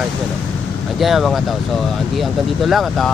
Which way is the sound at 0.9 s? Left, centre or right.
Centre.